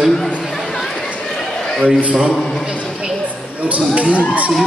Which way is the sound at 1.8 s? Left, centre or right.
Right.